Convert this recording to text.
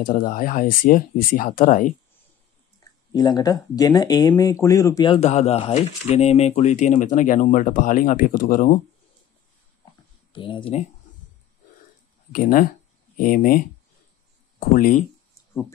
24624යි. ඊළඟට ගෙන ඒමේ කුලී රුපියල් 10,000යි. ගෙන ඒමේ කුලී තියෙන මෙතන ගැනුම් වලට පහලින් අපි එකතු කරමු. පේනවද නේ? ගෙන ඒමේ කුලී.